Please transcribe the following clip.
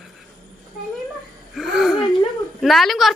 എന്നാലും.